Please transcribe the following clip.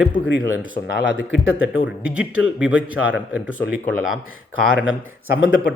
அனுப்புகிறீர்கள் என்று சொன்னால் அது கிட்டத்தட்ட ஒரு டிஜிட்டல் விபச்சாரம் என்று சொல்லிக்கொள்ளலாம். காரணம், சம்பந்தப்பட்ட